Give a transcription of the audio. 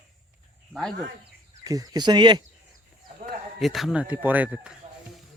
नाही गो. किसन ये. हे थांब ना, ते पोरा येतात.